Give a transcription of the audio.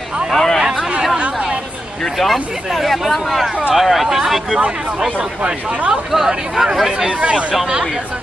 All right. You're dumb? Yeah, but I'm gonna try. All right, this is a good one. Local question. What is a dumb waiter?